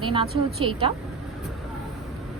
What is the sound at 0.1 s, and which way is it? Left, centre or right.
Speech, centre.